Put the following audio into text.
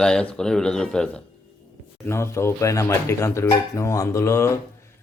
ఎలా చేసుకుని వీడియో చూపెడతా. స్టవ్ పైన మట్టి కంతులు పెట్టినాం. అందులో.